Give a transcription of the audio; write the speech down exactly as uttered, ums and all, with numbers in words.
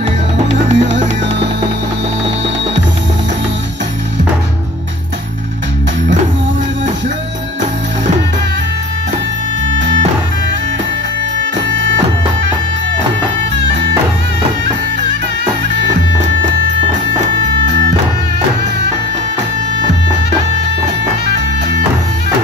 Yar yar yar. Alay başı.